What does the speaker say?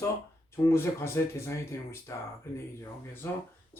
종부세 과세 대상이 되는 것이다. 그런 얘기죠. 그래서.